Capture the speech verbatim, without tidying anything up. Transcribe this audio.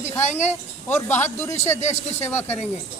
दिखाएंगे और बहादुरी से देश की सेवा करेंगे।